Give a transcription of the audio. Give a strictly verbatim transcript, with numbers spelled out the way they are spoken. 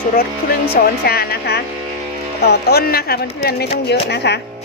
ชูรสครึ่งช้อนชานะคะ ต่อต้นนะคะเพื่อนๆไม่ต้องเยอะนะคะ